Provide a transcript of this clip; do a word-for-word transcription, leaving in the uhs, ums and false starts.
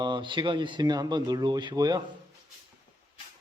어, 시간 있으면 한번 놀러 오시고요.